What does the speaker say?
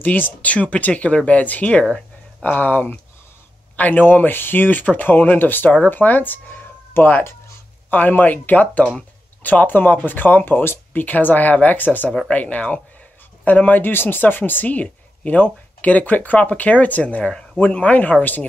These two particular beds here, I know I'm a huge proponent of starter plants, but I might gut them, top them up with compost because I have excess of it right now, and I might do some stuff from seed, you know, get a quick crop of carrots in there. Wouldn't mind harvesting.